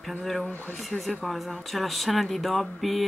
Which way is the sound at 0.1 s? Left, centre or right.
Centre.